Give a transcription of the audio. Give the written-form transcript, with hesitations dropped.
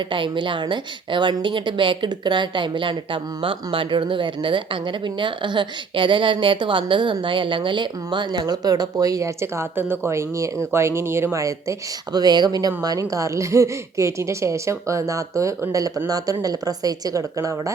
ടൈമിലാണ് വണ്ടി ഇങ്ങോട്ട് ബാക്ക് എടുക്കണ ടൈമിലാണ് കേട്ടോ അമ്മ ഉമ്മാന്റെ കൂടെ നിന്ന് വരുന്നത്. അങ്ങനെ പിന്നെ ഏതായാലും അത് നേരത്തെ വന്നത് നന്നായി. അല്ലെങ്കിൽ ഉമ്മ ഞങ്ങളിപ്പോൾ എവിടെ പോയി വിചാരിച്ച് കാത്തുനിന്ന് കുഴങ്ങി ഈ ഒരു മഴയത്ത്. അപ്പോൾ വേഗം പിന്നെ ഉമ്മാനും കാറിൽ കയറ്റിയതിന്റെ ശേഷം നാത്തൂനുണ്ടല്ലോ പ്രസവിച്ച് കിടക്കണം അവിടെ.